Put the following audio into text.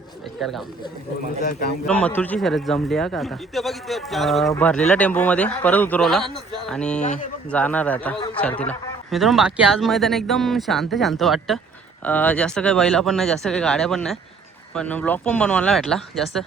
बेकार काम. मथुरची शर्यत जमली हा का आता. भरलेला टेम्पोमध्ये परत उतरवला आणि जाणार आहे आता शर्तीला. मित्रांनो, बाकी आज मैदान एकदम शांत शांत वाटतं. जास्त काही बैला पण नाही, जास्त काही गाड्या पण नाही, पण ब्लॉग पण बनवायला भेटला जास्त.